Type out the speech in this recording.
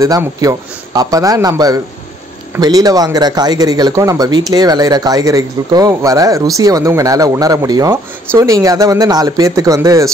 அதுதான் முக்கியம். அப்போ தான் நம்ம வெளியில் வாங்குகிற காய்கறிகளுக்கும் நம்ம வீட்டிலேயே விளையிற காய்கறிகளுக்கும் வர ருசியை வந்து உங்களால் உணர முடியும். ஸோ நீங்கள் அதை வந்து 4 பேர்த்துக்கு வந்து